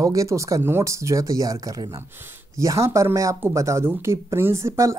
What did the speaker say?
तो उसका नोट्स जो है तैयार कर लेना। यहाँ पर मैं आपको बता दूं कि प्रिंसिपल